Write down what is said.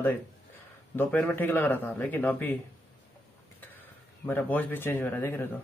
दोपहर में ठीक लग रहा था, लेकिन अभी मेरा वॉइस भी चेंज हो रहा है, देख रहे हो।